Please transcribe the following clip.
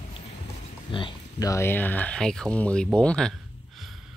Này, đời 2014 ha.